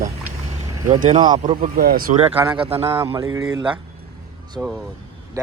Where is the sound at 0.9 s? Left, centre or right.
Right.